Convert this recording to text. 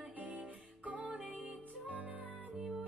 い。これ以上何を。